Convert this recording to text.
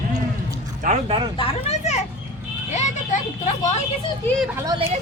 দারুণ দারুণ। দারুণ হয়েছে। এই তো তোরা বল কিছু, কি ভালো লেগেছে?